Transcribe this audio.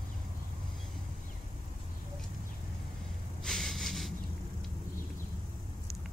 (no speech)